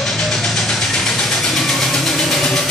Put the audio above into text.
(no speech)